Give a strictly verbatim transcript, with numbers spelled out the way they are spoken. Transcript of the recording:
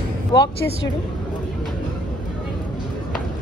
Walk చేసి చూడు.